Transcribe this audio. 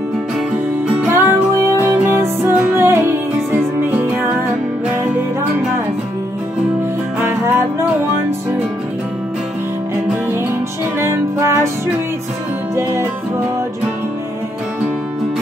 My weariness amazes me, I'm branded on my feet. I have no one to meet, and the ancient empire streets too dead for dreaming.